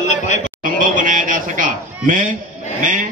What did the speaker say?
वल्लभ भाई संभव बनाया जा सका। मैं।